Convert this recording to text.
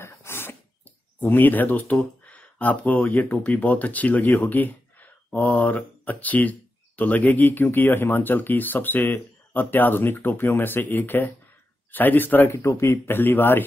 उम्मीद है दोस्तों आपको ये टोपी बहुत अच्छी लगी होगी, और अच्छी तो लगेगी क्योंकि यह हिमाचल की सबसे अत्याधुनिक टोपियों में से एक है। शायद इस तरह की टोपी पहली बार।